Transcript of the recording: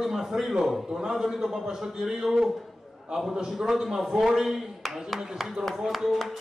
Θρύλο, τον Άδωνη τον Παπασωτηρίου από το συγκρότημα Βόρη, μαζί με τη σύντροφό του.